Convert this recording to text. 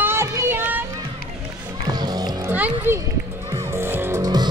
Anvi.